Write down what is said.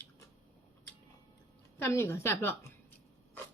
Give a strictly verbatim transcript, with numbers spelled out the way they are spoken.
จำนี่ก็แซ่บแล้ว